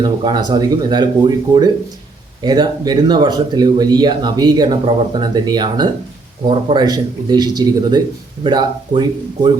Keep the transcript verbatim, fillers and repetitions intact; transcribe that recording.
നമുക്ക് കാണാൻ സാധിക്കും. എന്നാലും കോഴിക്കോട് ഏതാ വരുന്ന വർഷത്തിൽ വലിയ നവീകരണ പ്രവർത്തനം തന്നെയാണ് കോർപ്പറേഷൻ ഉദ്ദേശിച്ചിരിക്കുന്നത്. ഇവിടെ കോഴി കോഴിക്കോട്.